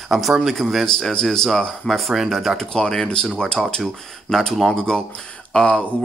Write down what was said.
I'm firmly convinced, as is my friend Dr. Claude Anderson, who I talked to not too long ago, who